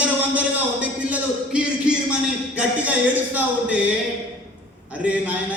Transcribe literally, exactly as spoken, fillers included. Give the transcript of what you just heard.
వందరుగా ఉండి పిల్లలు కీరు కీరుమని గట్టిగా ఏడుస్తూ ఉంటే, అరే నాయన.